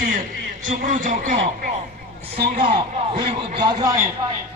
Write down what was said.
Chumru Jongko Songa Gagra.